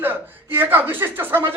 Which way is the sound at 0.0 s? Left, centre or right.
Right.